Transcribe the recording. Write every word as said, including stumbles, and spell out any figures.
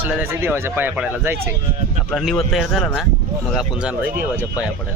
जायचंय, देवाच्या पाया पडायला जायचंय. आपला निवद तयार झाला ना, मग आपण जाणार आहे देवाच्या पाया पडायला.